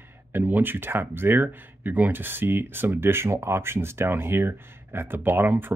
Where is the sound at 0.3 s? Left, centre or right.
Right.